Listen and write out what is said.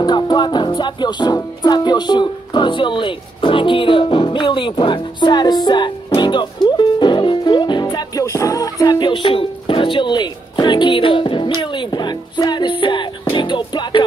Tap your shoe, buzz your leg, crank it up, Milly Rock, side to side, we go whoop, whoop, whoop. Tap your shoe, buzz your leg, crank it up, Milly Rock, side to side, we go block.